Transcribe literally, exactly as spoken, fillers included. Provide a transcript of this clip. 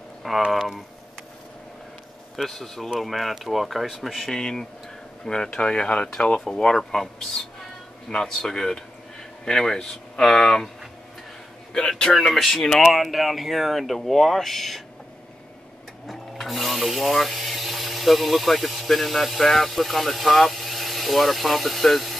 Um, this is a little Manitowoc ice machine. I'm going to tell you how to tell if a water pump's not so good. Anyways, um, I'm going to turn the machine on down here into wash. Turn it on to wash. Doesn't look like it's spinning that fast. Look on the top, the water pump, it says